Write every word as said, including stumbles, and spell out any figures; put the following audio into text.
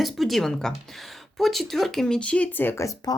Несподіванка. По четвірки мечей це якась.